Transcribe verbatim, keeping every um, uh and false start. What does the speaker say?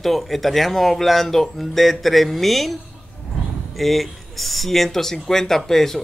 Estaríamos hablando de tres mil ciento cincuenta pesos.